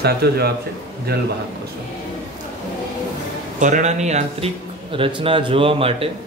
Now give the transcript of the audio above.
સાચો જવાબ છે જલવાહક કોષો. પર્ણની આંતરિક રચના જોવા માટે.